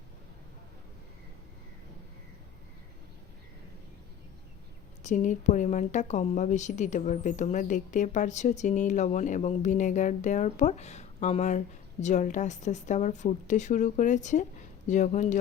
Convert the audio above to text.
চিনির পরিমাণটা কম বা বেশি দিতে পারবে। তোমরা দেখতে পারছো চিনি, লবণ এবং ভিনেগার দেওয়ার পর আমার জলটা আস্তে আস্তে আবার ফুটতে শুরু করেছে। যখন